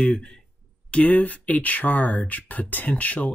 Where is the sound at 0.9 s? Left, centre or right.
Left.